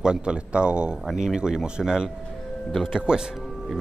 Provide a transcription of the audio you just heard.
Cuanto al estado anímico y emocional de los tres jueces.